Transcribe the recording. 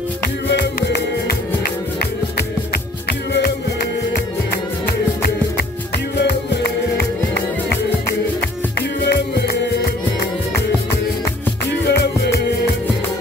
Ni wewe, ni wewe, ni wewe, ni wewe, ni wewe.